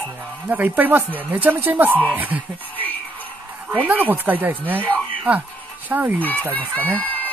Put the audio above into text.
なんかいっぱいいますね。めちゃめちゃいますね。女の子使いたいですね。あ、シャンユー使いますかね。